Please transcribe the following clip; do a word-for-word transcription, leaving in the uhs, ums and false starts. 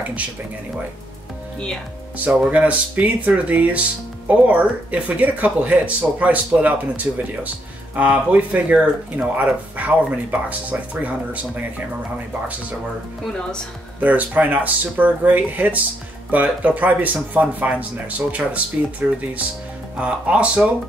In shipping anyway. Yeah. So we're gonna speed through these, or if we get a couple hits, we'll probably split up into two videos. Uh, but we figure, you know, out of however many boxes, like three hundred or something, I can't remember how many boxes there were. Who knows? There's probably not super great hits, but there'll probably be some fun finds in there. So we'll try to speed through these. Uh, also,